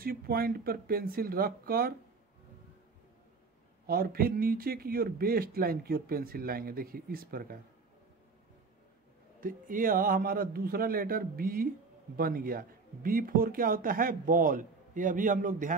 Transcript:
उसी पॉइंट पर पेंसिल रखकर और फिर नीचे की ओर बेस्ट लाइन की ओर पेंसिल लाएंगे। देखिए इस प्रकार। तो ये हमारा दूसरा लेटर बी बन गया। B4 क्या होता है? बॉल। ये अभी हम लोग ध्यान।